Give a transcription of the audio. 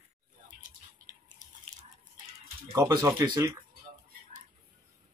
Copper softy silk.